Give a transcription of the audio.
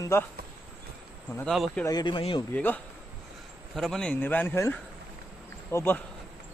त हुन त अब केटाकेटीमा यहीँ हुर्किएको, तर पनि हिँड्ने बानी छैन। ओभर।